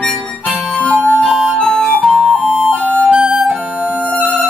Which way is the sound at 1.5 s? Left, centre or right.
Centre.